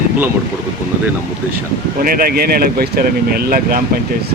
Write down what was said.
ಅನುಕೂಲ ಮಾಡಿಕೊಡ್ಬೇಕು ಅನ್ನೋದೇ ನಮ್ಮ ಉದ್ದೇಶ. ಕೊನೆಯದಾಗಿ ಏನು ಹೇಳಕ್ಕೆ ಬಯಸ್ತಾರೆ ನಿಮ್ಮ ಎಲ್ಲ ಗ್ರಾಮ ಪಂಚಾಯತ್?